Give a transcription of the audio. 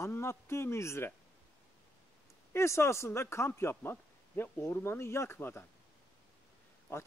Anlattığım üzere esasında kamp yapmak ve ormanı yakmadan.